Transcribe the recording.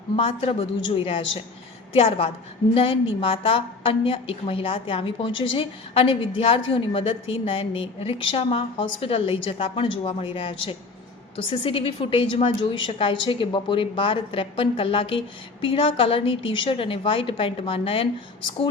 માત્ર બધું જોઈ રહ્યા છે. ત્યારબાદ નયનની માતા, અન્ય એક મહિલા ત્યાં આવી પહોંચે છે અને વિદ્યાર્થીઓની મદદથી નયનને રિક્ષામાં હોસ્પિટલ લઈ જતા પણ જોવા મળી રહ્યા છે. તો સીસીટીવી ફૂટેજમાં જોઈ શકાય છે કે બપોરે 12:53 કલાકે પીળા કલરની ટી શર્ટ અને વ્હાઇટ પેન્ટમાં નયન સ્કૂલ.